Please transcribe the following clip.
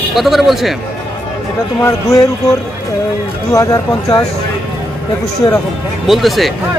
কত করে বলছে? এটা তোমার দুয়ের উপর 2050, 2100 এরকম বলতেছে।